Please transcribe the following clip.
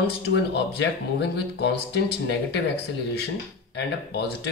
To an object moving with constant negative acceleration and a positive.